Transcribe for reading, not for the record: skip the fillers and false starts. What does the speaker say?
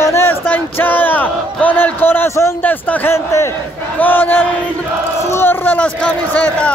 Con esta hinchada, con el corazón de esta gente, con el sudor de las camisetas.